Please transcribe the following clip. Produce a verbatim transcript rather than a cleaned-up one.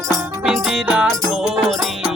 পিঞ্জিরা ধরি।